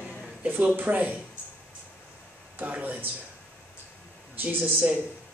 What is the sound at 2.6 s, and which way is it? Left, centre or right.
Speech, right.